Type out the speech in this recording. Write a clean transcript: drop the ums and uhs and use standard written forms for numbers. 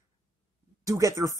Do get their